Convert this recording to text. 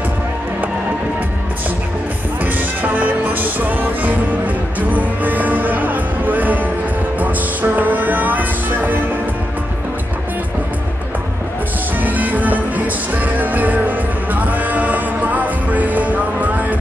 It's like the first time I saw you, you do me that way. What should I say? I see you here standing, and I am afraid I might.